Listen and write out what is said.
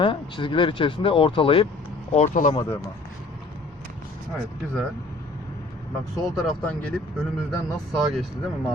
Çizgiler içerisinde ortalayıp ortalamadığımı. Evet, güzel. Bak, sol taraftan gelip önümüzden nasıl sağa geçti, değil mi?